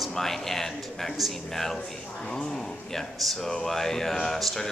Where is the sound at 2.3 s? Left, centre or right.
Centre.